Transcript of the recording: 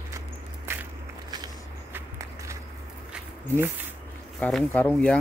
Ini karung-karung yang